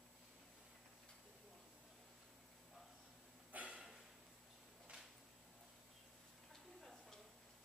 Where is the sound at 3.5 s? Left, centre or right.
Right.